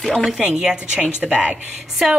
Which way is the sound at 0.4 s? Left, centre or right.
Centre.